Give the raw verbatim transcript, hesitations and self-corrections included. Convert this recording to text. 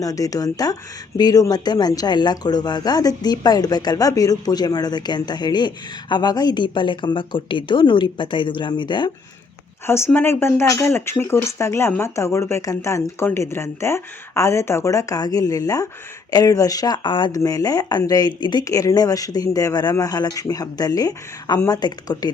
ಅದು ಇದು ಅಂತ ಬೀರು ಮತ್ತು ಮಂಚ ಎಲ್ಲ ಕೊಡುವಾಗ ಅದಕ್ಕೆ ದೀಪ ಇಡಬೇಕಲ್ವ ಬೀರುಗೆ ಪೂಜೆ ಮಾಡೋದಕ್ಕೆ ಅಂತ ಹೇಳಿ, ಆವಾಗ ಈ ದೀಪಾಲೆ ಕಂಬ ಕೊಟ್ಟಿದ್ದು. ನೂರಿಪ್ಪತ್ತೈದು ಗ್ರಾಮ್ ಇದೆ. ಹೊಸ ಮನೆಗೆ ಬಂದಾಗ ಲಕ್ಷ್ಮಿ ಕೂರಿಸ್ದಾಗಲೇ ಅಮ್ಮ ತಗೊಡ್ಬೇಕಂತ ಅಂದ್ಕೊಂಡಿದ್ರಂತೆ, ಆದರೆ ತಗೊಡೋಕ್ಕಾಗಿರಲಿಲ್ಲ. ಎರಡು ವರ್ಷ ಆದಮೇಲೆ, ಅಂದರೆ ಇದಕ್ಕೆ ಎರಡನೇ ವರ್ಷದ ಹಿಂದೆ ವರಮಹಾಲಕ್ಷ್ಮಿ ಹಬ್ಬದಲ್ಲಿ ಅಮ್ಮ ತೆಗೆದುಕೊಟ್ಟಿದ್ದು.